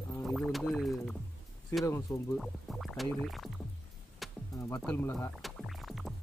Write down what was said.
இது வந்து சீரகம், சோம்பு, தயிர், வத்தல் மிளகாய்.